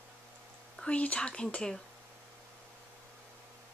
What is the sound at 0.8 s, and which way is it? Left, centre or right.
Speech, left.